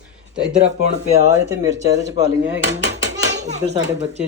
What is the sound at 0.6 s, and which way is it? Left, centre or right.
Speech, right.